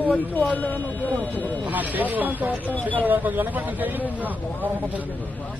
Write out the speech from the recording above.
వచ్చి వాళ్ళు.